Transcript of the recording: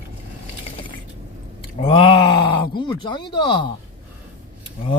와, 국물 짱이다.